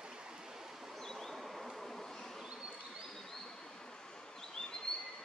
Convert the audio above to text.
(no speech)